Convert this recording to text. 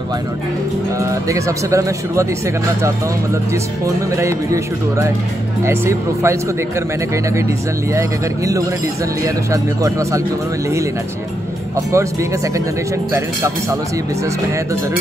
Why not. देखिए, सबसे पहले मैं शुरुआत इससे करना चाहता हूँ, मतलब जिस फ़ोन में मेरा ये वीडियो शूट हो रहा है, ऐसे ही प्रोफाइल्स को देखकर मैंने कहीं ना कहीं डिसीजन लिया है कि अगर इन लोगों ने डिसीजन लिया है तो शायद मेरे को 18 साल की उम्र में ले ही लेना चाहिए। Of course being a second generation, parents काफ़ी सालों से ये बिजनेस में है, तो ज़रूरी।